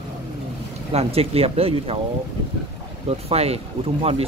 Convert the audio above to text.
ร้านเจ๊กเลียบเด้อ อยู่แถวรถไฟอุทุมพรพิ